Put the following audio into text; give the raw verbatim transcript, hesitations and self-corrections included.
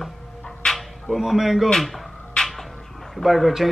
Where my man going? He about to go change.